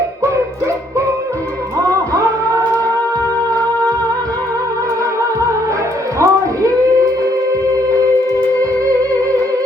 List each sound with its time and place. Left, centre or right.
1.9 s singing: right
6.1 s music: right